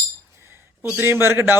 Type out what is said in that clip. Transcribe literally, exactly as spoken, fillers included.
ഇപ്പോൾ ഒത്തിരിയും പേർക്ക്.